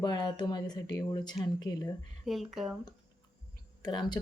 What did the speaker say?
बाळा, तू माझ्यासाठी एवढं छान केलं. Welcome. तर आमच्या.